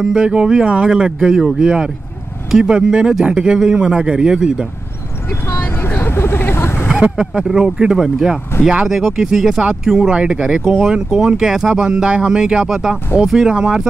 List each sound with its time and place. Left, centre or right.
0.0 s speech: centre
5.8 s vehicle: left
6.9 s speech: centre